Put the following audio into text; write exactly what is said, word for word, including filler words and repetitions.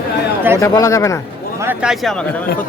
ওটা বলা যাবে না। মানে চাইছে আমার কাছে, মানে।